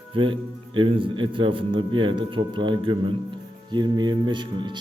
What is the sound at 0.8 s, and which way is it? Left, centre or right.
A man's voice, right.